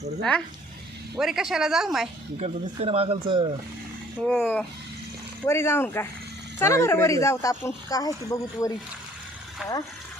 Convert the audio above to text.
हा, वरी कशाला जाऊ माय? इकडचं दिसतंय ना मागलचं. हो, वरी जाऊन का? चला बरं, वरी जाऊ आपण. काय आहे ते बघूत वरी. हा.